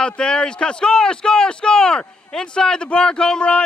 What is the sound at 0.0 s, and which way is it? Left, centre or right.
Speech, centre.